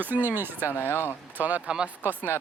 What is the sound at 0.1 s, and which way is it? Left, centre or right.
Speech, right.